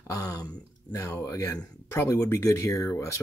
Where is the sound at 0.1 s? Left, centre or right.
Left.